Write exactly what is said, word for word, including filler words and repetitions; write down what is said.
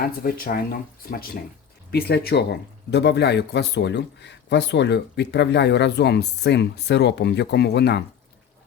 Надзвичайно смачним. Після чого додаю квасолю. Квасолю відправляю разом з цим сиропом, в якому вона